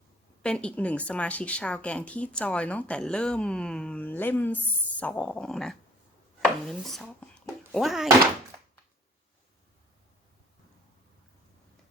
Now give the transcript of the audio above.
เป็นอีกหนึ่งสมาชิกชาวแก๊งที่จอยตั้งแต่เริ่ม เล่ม2นะ เล่ม2ว้าย